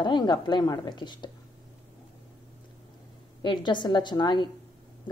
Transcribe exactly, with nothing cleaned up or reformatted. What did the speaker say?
ಹಿಂಗೆ apply ಮಾಡಬೇಕಿಷ್ಟು. Edges ಎಲ್ಲ ಚೆನ್ನಾಗಿ.